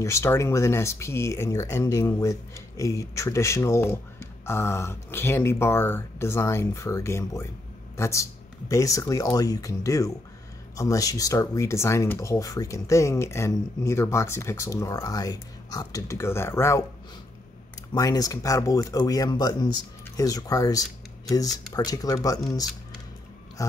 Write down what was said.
You're starting with an SP and you're ending with a traditional candy bar design for a Game Boy. That's basically all you can do unless you start redesigning the whole freaking thing, and neither BoxyPixel nor I opted to go that route. Mine is compatible with OEM buttons. His requires his particular buttons.